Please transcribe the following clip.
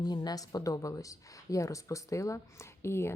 Не сподобалось. Я розпустила і.